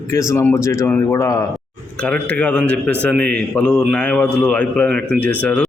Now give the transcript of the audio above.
Case నమోదు చేయడం అనేది కూడా కరెక్ట్ కాదని చెప్పేసి అని పలువురు న్యాయవాదులు అభిప్రాయం వ్యక్తం చేశారు.